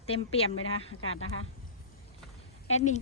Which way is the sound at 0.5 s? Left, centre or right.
Left.